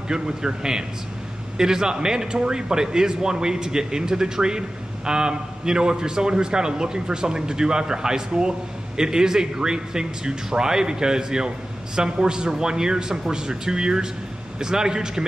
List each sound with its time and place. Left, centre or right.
0.1 s speech: centre